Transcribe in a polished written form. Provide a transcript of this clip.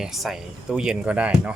ใส่ตู้เย็นก็ได้เนาะ